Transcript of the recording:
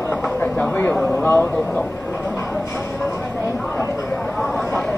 小朋友捞都中。